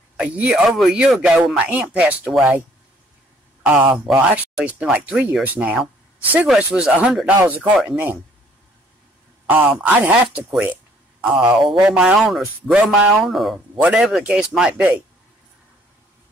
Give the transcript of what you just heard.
Over a year ago when my aunt passed away, well, actually it's been like 3 years now, cigarettes was $100 a carton then. I'd have to quit, or roll my own, or grow my own, or whatever the case might be.